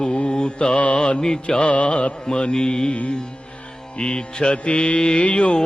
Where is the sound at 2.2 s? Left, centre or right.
Left.